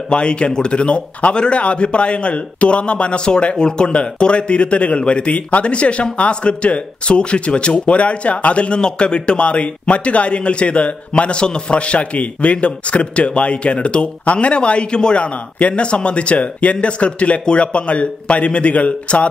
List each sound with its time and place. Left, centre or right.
0.1 s a man's voice: left